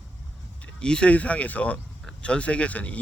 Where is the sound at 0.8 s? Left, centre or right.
Centre.